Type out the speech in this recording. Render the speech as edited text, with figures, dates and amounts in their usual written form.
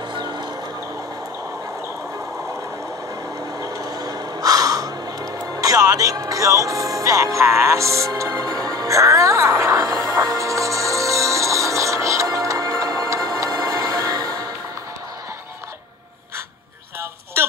Gotta go fast. The